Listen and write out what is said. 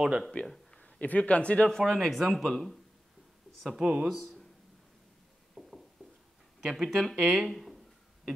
Ordered pair. If you consider for an example, suppose capital A.